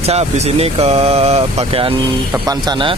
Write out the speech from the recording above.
Habis ini ke bagian depan sana.